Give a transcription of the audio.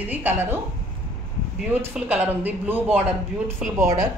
ఇది colour beautiful colour ఉంది, blue border, beautiful border.